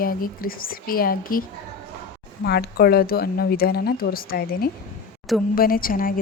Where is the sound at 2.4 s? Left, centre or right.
Left.